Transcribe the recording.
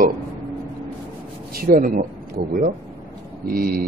치료하는 거고요. 이